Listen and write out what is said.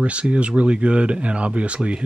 Risia's really good, and obviously